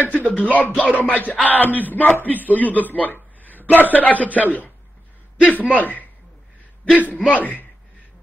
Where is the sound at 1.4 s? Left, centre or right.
Left.